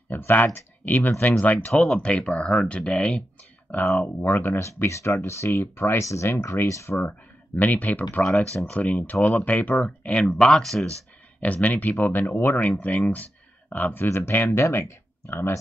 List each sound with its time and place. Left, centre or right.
0.1 s speech: left
1.7 s speech: centre
2.0 s speech: left
4.6 s speech: left
5.6 s speech: left
5.9 s speech: left
6.9 s speech: left; by 10.9 s centre
11.4 s speech: left